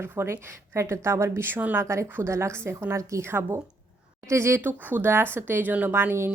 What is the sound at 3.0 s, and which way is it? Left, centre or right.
Speech, right.